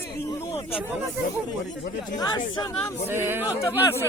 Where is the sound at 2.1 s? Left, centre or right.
Left.